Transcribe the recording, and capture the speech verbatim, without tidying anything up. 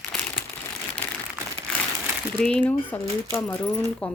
Green ಸ್ವಲ್ಪ maroon.